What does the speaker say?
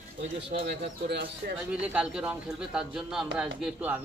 ওই যে সব এক এক করে আসছে, সবাই মিলে কালকে রং খেলবে, তার জন্য আমরা আজকে একটু।